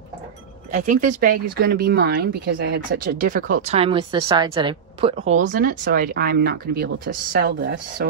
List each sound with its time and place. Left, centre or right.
0.7 s speech: right